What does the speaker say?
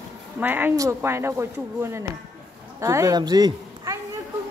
Máy anh vừa quay đâu có chụp luôn đây này. Đấy. Chụp để làm gì? Anh không.